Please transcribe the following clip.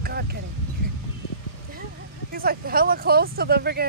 God, Kenny. He's like hella close to the freaking.